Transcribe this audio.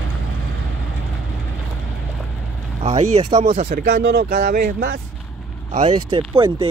Ahí estamos acercándonos cada vez más a este puente.